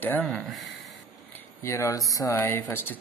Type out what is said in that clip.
Here also I first